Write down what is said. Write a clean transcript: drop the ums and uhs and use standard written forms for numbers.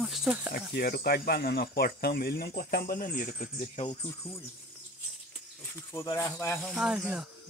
Aqui era o cacho de banana, nós cortamos ele, não cortamos bananeira, para deixar o chuchu aí. O chuchu agora vai arramando. Aí, ó.